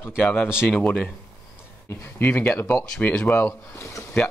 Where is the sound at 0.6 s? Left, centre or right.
Left.